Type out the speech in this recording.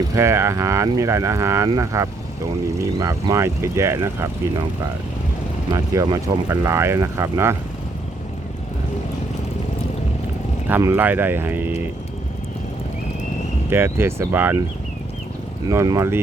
แพอาหารมีร้านอาหารนะครับ ตรงนี้มีมากมายเยอะแยะนะครับ พี่น้องก็ มาเที่ยวมาชมกันหลายนะครับนะ ทำรายได้ให้ แก่เทศบาล โนนมะลี